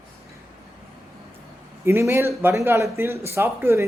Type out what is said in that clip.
இனிமேல் வருங்காலத்தில் சாஃப்ட்வேர்.